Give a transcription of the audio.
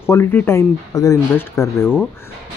Quality time अगर invest कर रहे हो।